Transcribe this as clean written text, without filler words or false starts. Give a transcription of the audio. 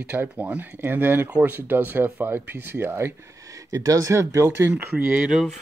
Type 1. And then, of course, it does have 5 PCI. It does have built-in Creative.